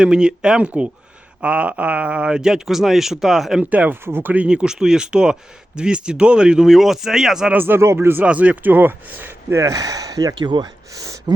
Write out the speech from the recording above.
Мені М-ку, а дядько знає, що та МТ в Україні коштує 100-200 доларів. Думаю, оце я зараз зароблю зразу, як цього, як його.